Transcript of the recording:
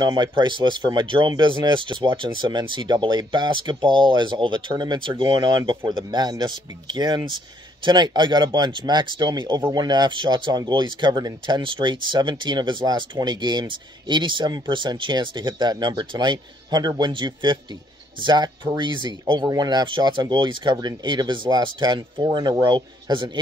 On my price list for my drone business, just watching some NCAA basketball as all the tournaments are going on before the madness begins. Tonight, I got a bunch. Max Domi, over 1.5 shots on goal. He's covered in 10 straight, 17 of his last 20 games. 87% chance to hit that number tonight. 100 wins you 50. Zach Parise, over 1.5 shots on goal. He's covered in 8 of his last 10, 4 in a row. Has an